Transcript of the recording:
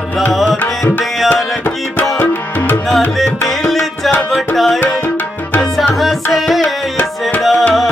ला लेंदियां रकीबां नाल दिल चा वटाए, असां हसे इसड़ा।